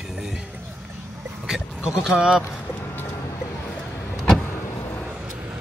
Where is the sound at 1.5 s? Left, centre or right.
Centre.